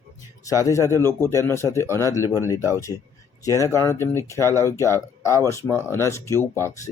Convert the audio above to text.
સાથે સાથે લોકો તેમના સાથે અનાજ પણ લેતા આવે છે, જેના કારણે તેમને ખ્યાલ આવે કે આ વર્ષમાં અનાજ કેવું પાકશે.